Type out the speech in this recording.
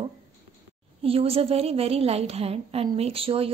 Use a very very light hand and make sure